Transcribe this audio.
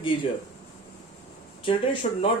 Geyser. Children should not